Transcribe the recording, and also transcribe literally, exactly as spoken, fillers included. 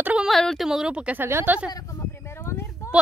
Nosotros fuimos el último grupo que salió, entonces. Pero como primero van a ir dos.